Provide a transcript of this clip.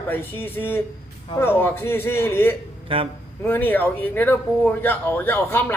ไปซีซีเพื่อออกซีซีหลี ครับ มื้อนี้เอาอีกในเด้อปูอย่าเอาคำ